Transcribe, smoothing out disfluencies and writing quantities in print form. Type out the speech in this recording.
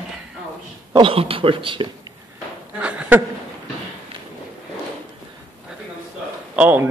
Ouch. Oh, poor Jay. I think I'm stuck. Oh.